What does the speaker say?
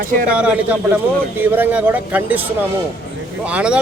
అని చెప్పడము తీవ్రంగా కూడా ఖండిస్తున్నాము. ఆనదా.